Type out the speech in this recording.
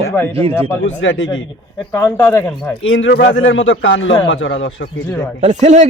ভাই, এটা গির যেটা। নেপালি গুজরাটি গির। এই কানটা দেখেন ভাই, ইন্দো ব্রাজিলের মতো কান লম্বা চড়া দর্শক, জি ভাই। তাহলে সেল হয়ে।